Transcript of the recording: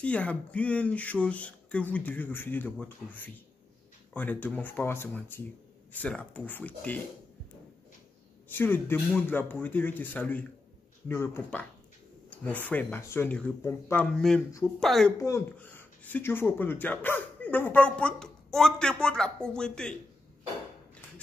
S'il y a bien une chose que vous devez refuser de votre vie, honnêtement, il ne faut pas se mentir, c'est la pauvreté. Si le démon de la pauvreté vient te saluer, ne réponds pas. Mon frère, ma soeur, ne répond pas même. Il ne faut pas répondre. Si tu veux, il faut répondre au diable. Mais il ne faut pas répondre au démon de la pauvreté.